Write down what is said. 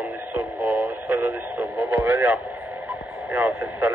Un disturbo, il solito disturbo, poi vediamo se sta.